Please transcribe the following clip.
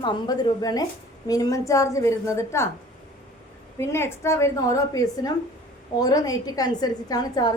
50 രൂപയാണ് minimum charge വരുന്നത് കേട്ടോ. പിന്നെ എക്സ്ട്രാ വരുന്ന ഓരോ പീസിനും ഓരോ നൈറ്റിക്ക് അനുസരിച്ചിട്ടാണ് ചാർജ്.